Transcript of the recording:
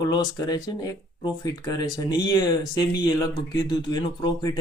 Loss કરે છે ને એક પ્રોફિટ કરે છે. ને એ સેબીએ લગભગ કીધું હતું એનું પ્રોફિટ.